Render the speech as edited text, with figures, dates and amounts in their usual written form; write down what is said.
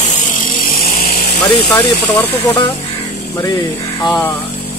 మరి ఈసారి ఇప్పటి వరకు కూడా మరి ఆ